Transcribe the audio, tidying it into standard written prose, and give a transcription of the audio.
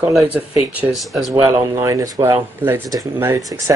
Got loads of features as well online as well, loads of different modes, etc.